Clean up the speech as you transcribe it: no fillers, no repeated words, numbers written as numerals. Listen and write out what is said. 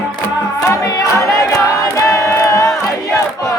சாமி அழகான ஐயப்பா.